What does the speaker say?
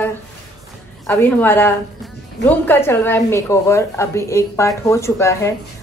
अभी हमारा रूम का चल रहा है मेकओवर, अभी एक पार्ट हो चुका है।